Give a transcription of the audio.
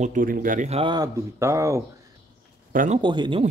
Motor em lugar errado e tal. Para não correr nenhum